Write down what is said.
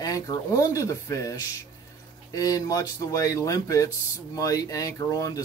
Anchor onto the fish in much the way limpets might anchor onto